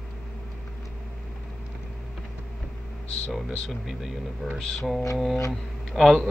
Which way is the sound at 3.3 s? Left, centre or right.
Centre.